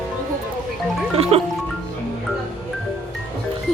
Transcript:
뭐라고 이거를?